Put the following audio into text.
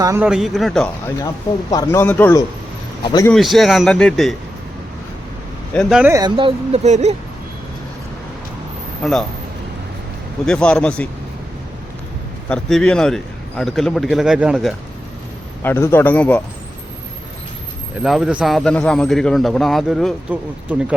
സാധനം തുടങ്ങിയിരിക്കണം കേട്ടോ. അത് ഞാൻ ഇപ്പോൾ പറഞ്ഞു വന്നിട്ടുള്ളൂ. അപ്പോഴേക്കും വിഷയം കണ്ടന്റ് കിട്ടി. എന്താണ് ഇതിന്റെ പേര്? ഉണ്ടോ? പുതിയ ഫാർമസി തർത്തീബ് ചെയ്യണം അവർ. അടുക്കലും പിടിക്കലൊക്കെ ആയിട്ട് നടക്കുക. അടുത്ത് തുടങ്ങുമ്പോൾ എല്ലാവിധ സാധന സാമഗ്രികളുണ്ട്. അവിടെ ആദ്യം ഒരു തുണിക്കട.